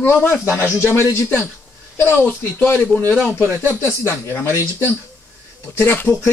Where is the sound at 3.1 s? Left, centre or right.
Centre.